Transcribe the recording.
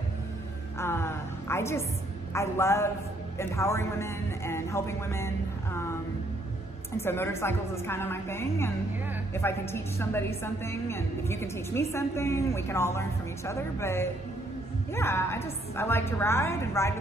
I love empowering women and helping women. And so motorcycles is kind of my thing. And if I can teach somebody something, and if you can teach me something, we can all learn from each other. But yeah, I like to ride and ride with